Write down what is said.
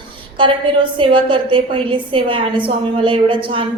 कारण मी रोज सेवा करते, पहिलीच सेवा आहे आणि स्वामी मला एवढा छान.